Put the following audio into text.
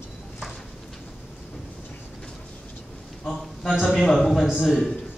好，那这边的部分是。